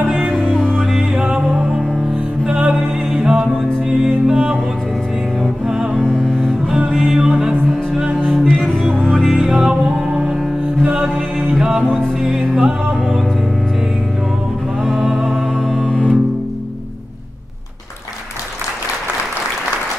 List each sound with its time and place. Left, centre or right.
0.3 s music: centre
1.1 s music: centre
5.9 s music: centre
6.9 s music: centre
9.5 s music: centre
11.8 s music: centre
12.2 s music: centre
15.0 s music: centre
15.2 s music: centre